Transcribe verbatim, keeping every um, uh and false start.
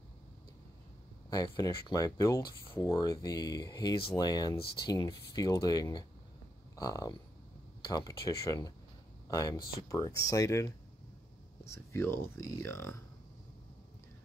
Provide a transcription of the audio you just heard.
I finished my build for the Hazelands Teen Fielding um, competition. I'm super excited as I feel the uh,